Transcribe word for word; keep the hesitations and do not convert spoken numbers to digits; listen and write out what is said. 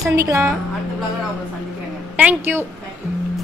சந்திக்கலாம். அடுத்த vlog நான் உங்களை சந்திக்கிறேங்க. Thank you. Thank you.